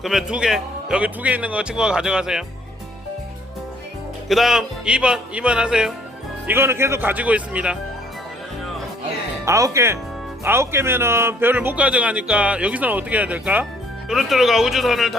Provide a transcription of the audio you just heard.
그러면 두 개, 여기 두 개 있는 거 친구가 가져가세요. 그 다음 2번, 2번 하세요. 이거는 계속 가지고 있습니다. 9개, 9개면은 별을 못 가져가니까 여기서는 어떻게 해야 될까? 뚜루뚜루가 우주선을